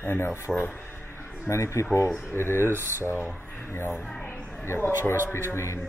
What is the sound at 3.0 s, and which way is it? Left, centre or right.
Speech, left.